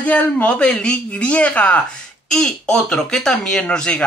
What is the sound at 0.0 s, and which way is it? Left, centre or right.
Speech, left.